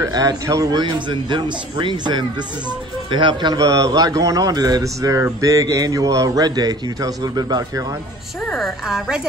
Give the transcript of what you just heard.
At Keller Williams in Denham Springs, and they have kind of a lot going on today. This is their big annual Red Day. Can you tell us a little bit about it, Caroline? Sure. Red